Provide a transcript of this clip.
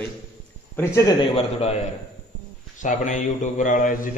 परिचय दे दे एक बार थोड़ा यार, अपने यूट्यूबर वाला।